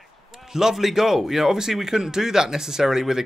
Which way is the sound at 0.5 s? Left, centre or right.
Centre.